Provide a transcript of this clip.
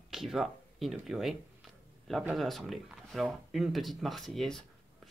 Qui va inaugurer la place de l'Assemblée. Alors, une petite Marseillaise.